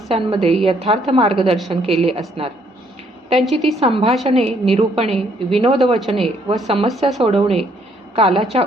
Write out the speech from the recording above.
समस्यांमध्ये यथार्थ मार्गदर्शन केले असणार. त्यांची ती संभाषणे, निरूपणे, विनोदवचने व समस्या सोडवणे कालाच्या.